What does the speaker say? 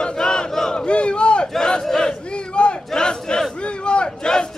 We want justice. We want justice. We want justice.